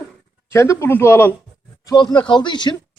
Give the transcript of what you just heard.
Kendi bulunduğu alan su altında kaldığı için.